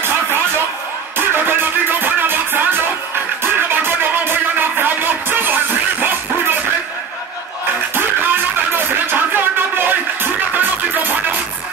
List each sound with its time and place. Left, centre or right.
1.1 s music: right
7.9 s music: right